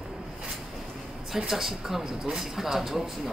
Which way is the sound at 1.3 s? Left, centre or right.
Centre.